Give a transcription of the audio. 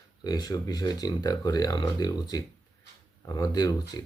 তো এসব বিষয়ে চিন্তা করে আমাদের উচিত।